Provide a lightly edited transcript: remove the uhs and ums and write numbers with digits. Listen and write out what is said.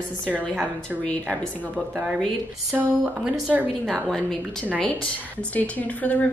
Necessarily having to read every single book that I read. So I'm gonna start reading that one maybe tonight, and stay tuned for the review.